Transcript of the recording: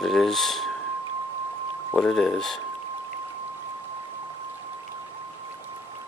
It is what it is.